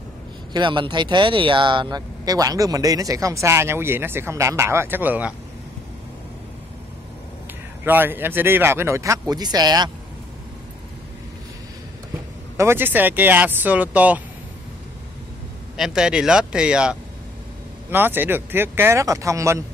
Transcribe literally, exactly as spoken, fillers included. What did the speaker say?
Khi mà mình thay thế thì cái quãng đường mình đi nó sẽ không xa nha quý vị, nó sẽ không đảm bảo chất lượng ạ. Rồi em sẽ đi vào cái nội thất của chiếc xe. Đối với chiếc xe Kia Soluto em tê Deluxe thì nó sẽ được thiết kế rất là thông minh.